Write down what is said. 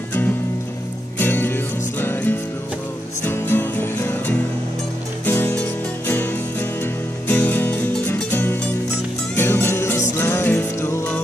In this life, the love is not money. In this life, the love.